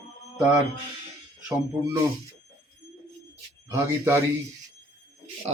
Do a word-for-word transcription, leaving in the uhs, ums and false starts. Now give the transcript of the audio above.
তার সম্পূর্ণ ভাগই তারই।